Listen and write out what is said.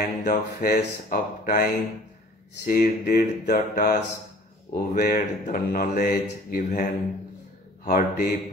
And the face of time, she did the task, obeyed the knowledge given. Her deep.